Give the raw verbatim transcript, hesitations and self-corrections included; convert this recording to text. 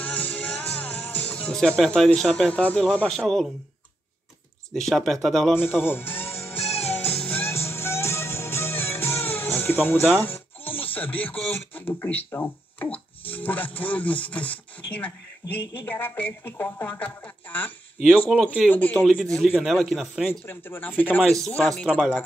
Se você apertar e deixar apertado, ele vai baixar o volume. Se deixar apertado, ela vai aumentar o volume. Aqui para mudar. Como saber qual é o do cristão? Por, por aqueles que de igarapés que cortam a capital. E eu coloquei o botão liga e desliga nela aqui na frente. Fica mais fácil trabalhar.